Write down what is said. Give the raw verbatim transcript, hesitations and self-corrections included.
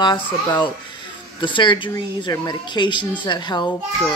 About the surgeries or medications that helped or.